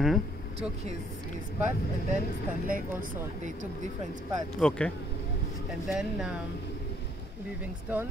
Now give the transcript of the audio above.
Took his path, and then Stanley also, they took different paths. Okay. And then Livingstone.